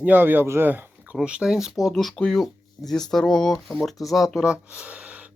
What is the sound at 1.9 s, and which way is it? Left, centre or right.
Speech, centre.